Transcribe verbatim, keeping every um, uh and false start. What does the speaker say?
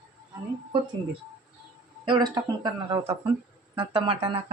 आणि कोथिंबीर एवढंच टाकून करणार आहोत आपण. ना टमाटा ना.